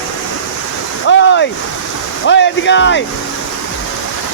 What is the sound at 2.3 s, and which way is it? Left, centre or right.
Speech, left.